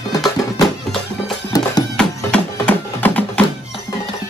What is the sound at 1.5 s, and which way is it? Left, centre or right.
Music, centre.